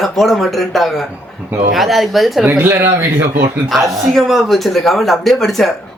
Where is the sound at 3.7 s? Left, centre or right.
Centre.